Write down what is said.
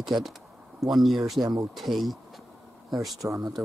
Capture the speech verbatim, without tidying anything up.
Get one year's M O T. There's Stormont.